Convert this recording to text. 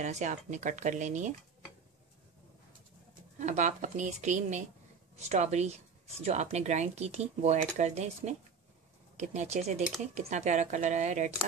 तरह से आपने कट कर लेनी है। अब आप अपनी इस क्रीम में स्ट्रॉबेरी जो आपने ग्राइंड की थी वो ऐड कर दें इसमें। कितने अच्छे से देखें कितना प्यारा कलर आया रेड सा।